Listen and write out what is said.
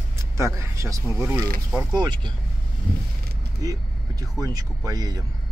Так, сейчас мы выруливаем с парковочки и потихонечку поедем.